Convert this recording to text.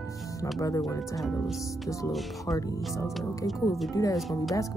My brother wanted to have this little party, so I was like, okay, cool. If we do that, it's gonna be basketball.